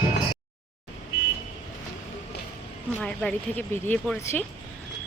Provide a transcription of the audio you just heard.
মায়ের বাড়ি থেকে বেরিয়ে পড়েছি।